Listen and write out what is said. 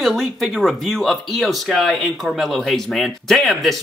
Elite figure review of Iyo Sky and Carmelo Hayes, man. Damn, this